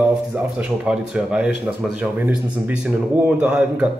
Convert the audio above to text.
Auf diese Aftershow-Party zu erreichen, dass man sich auch wenigstens ein bisschen in Ruhe unterhalten kann.